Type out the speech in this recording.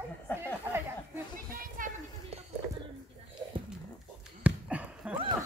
Sino pala yan?